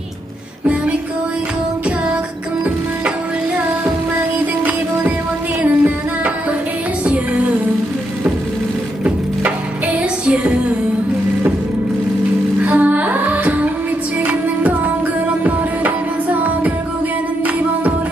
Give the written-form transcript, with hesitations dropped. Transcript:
맘이 꼬이고 엉켜 가끔 눈물도 흘려 엉망이 된 기분의 원인은 하나. But it's you, it's you. 아, 미치겠는 건 그런 너를 알면서 결국에는 네 번호를.